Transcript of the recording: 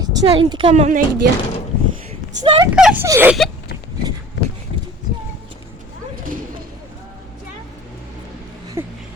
Çınar intikam almaya gidiyor. Çınar koş.